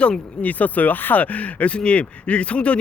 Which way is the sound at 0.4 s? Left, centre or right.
Left.